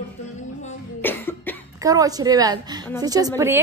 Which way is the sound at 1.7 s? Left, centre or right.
Centre.